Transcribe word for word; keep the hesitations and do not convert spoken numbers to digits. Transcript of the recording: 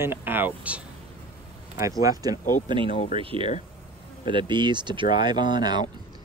Out. I've left an opening over here for the bees to drive on out.